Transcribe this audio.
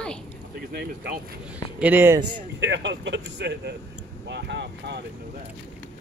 I think his name is Donkey, actually. It is. Yeah, I was about to say that. Wow, how I didn't know that.